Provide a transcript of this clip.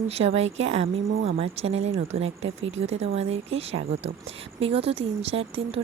সবাইকে, আমি মৌ, আমার চ্যানেলে নতুন একটা ভিডিওতে তোমাদেরকে স্বাগত। বিগত 3-4 দিন ধরে।